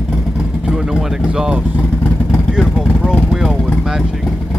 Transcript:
2-in-1 exhaust. Beautiful chrome wheel with matching